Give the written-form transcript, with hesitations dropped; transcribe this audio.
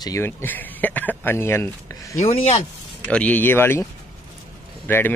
Onion union. और ये वाली रेड।